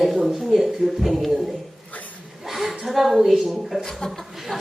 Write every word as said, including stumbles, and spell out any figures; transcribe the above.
좀 힘이 덜 팽기는데 막 쳐다보고 계시니까 또.